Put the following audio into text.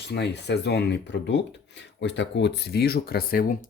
Сезонний продукт, ось таку от свіжу, красиву.